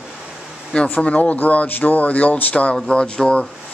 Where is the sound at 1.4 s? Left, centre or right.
Left.